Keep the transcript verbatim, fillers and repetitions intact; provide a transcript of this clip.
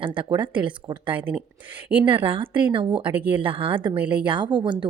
ಅಂತ ಕೂಡ ತಿಳಿಸ್ಕೊಡ್ತಾ ಇದ್ದೀನಿ. ಇನ್ನು ರಾತ್ರಿ ನಾವು ಅಡುಗೆ ಎಲ್ಲ ಆದಮೇಲೆ ಯಾವ ಒಂದು